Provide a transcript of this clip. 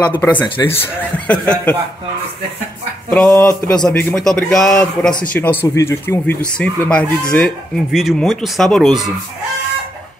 Lá do presente, não é isso? Pronto, meus amigos, muito obrigado por assistir nosso vídeo aqui. Um vídeo simples, mas de dizer, um vídeo muito saboroso.